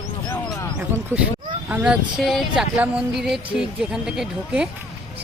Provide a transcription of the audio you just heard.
এখন খুব আমরা হচ্ছে চাকলা মন্দিরে ঠিক যেখান থেকে ঢোকে।